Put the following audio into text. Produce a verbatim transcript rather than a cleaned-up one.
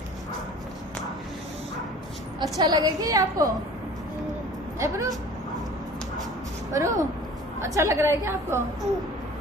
अच्छा लगे क्या आपको? है परू? परू अच्छा लग रहा है क्या आपको?